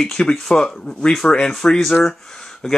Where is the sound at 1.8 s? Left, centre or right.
Centre.